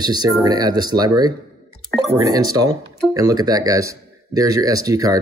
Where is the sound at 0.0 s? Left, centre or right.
Centre.